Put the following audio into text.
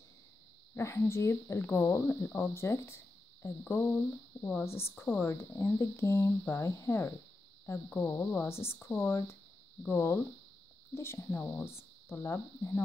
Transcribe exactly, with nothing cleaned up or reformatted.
راح نجيب ال goal، ال object. A goal was scored in the game by Harry. A goal was scored. Goal، ليش هنا was طلاب؟ هنا.